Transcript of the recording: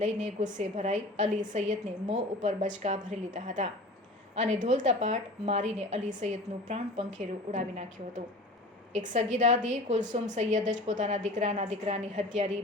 લઈને ગુસ્સે ભરાઈ અલી સૈયદને મોં ઉપર બચકા ભરી લીધા હતા અને ઢોલતપાટ મારીને અલી સૈયદનું પ્રાણ પંખેરું ઉડાવી નાખ્યું હતું. એક સગી દાદી કુલસુમ સૈયદ જ પોતાના દીકરાના દીકરાની હત્યારી.